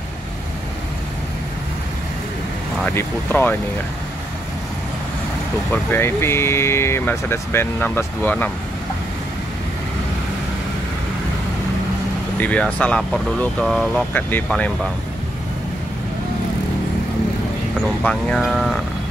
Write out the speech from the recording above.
Adi Putro ini ya. Super VIP Mercedes-Benz 1626. Seperti biasa lapor dulu ke loket di Palembang. Penumpangnya.